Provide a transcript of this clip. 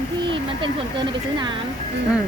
ที่มันเป็นส่วนเกินไปซื้อน้ำ